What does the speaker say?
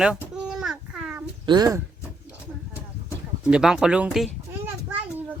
เร็ว นี่หมากขาม เออ อย่าบังปะลุงติ นั่นอยากว่าอยู่